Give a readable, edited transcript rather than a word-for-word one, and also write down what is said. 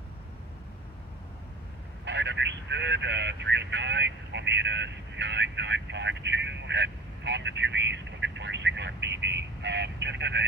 All right, understood. 309 on the NS 9952 on the 2 East, looking for a signal at BB. Just as a